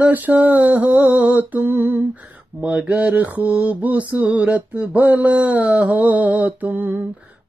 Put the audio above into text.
नशा हो तुम, मगर खूबसूरत भला हो तुम।